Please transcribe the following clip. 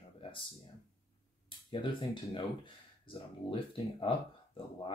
Of SCM. The other thing to note is that I'm lifting up the